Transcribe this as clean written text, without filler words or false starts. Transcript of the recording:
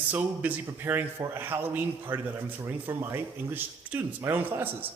So busy preparing for a Halloween party that I'm throwing for my English students, my own classes.